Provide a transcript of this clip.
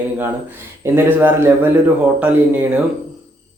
കാണും. എന്തായാലും വേറെ ലെവലൊരു ഹോട്ടൽ തന്നെയാണ്.